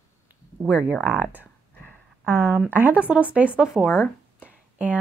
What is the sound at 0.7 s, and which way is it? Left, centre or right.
Speech, centre.